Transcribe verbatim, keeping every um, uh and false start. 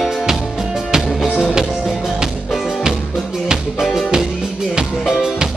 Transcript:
Uno solo es de más, el pasatiempo que de pronto te divierte.